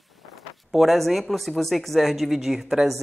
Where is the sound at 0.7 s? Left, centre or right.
Centre.